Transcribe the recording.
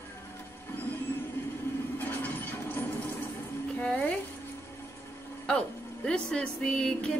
Okay. Oh, this is the Kid